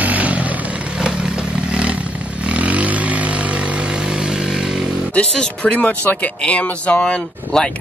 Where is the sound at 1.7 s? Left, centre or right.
Right.